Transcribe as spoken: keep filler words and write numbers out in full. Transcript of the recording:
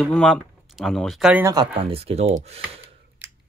自分は、あの、惹かれなかったんですけど、